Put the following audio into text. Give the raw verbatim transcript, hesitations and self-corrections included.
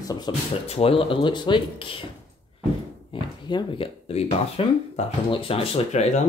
Some sort of toilet, it looks like. Yeah, here we get the wee bathroom. Bathroom looks actually pretty damn